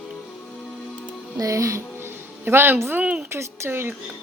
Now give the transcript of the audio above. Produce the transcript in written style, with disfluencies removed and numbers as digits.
네. 이번엔 무슨 퀘스트일?